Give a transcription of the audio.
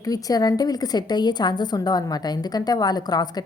ఎక్కువ ఇచ్చారంటే వీళ్ళకి సెట్ అయ్యే ఛాన్సెస్ ఉండవు అనమాట. ఎందుకంటే వాళ్ళు క్రాస్ కట్.